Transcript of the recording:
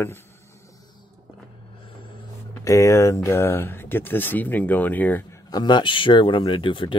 And get this evening going here. I'm not sure what I'm going to do for dinner.